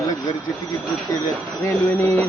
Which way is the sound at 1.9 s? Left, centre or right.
Left.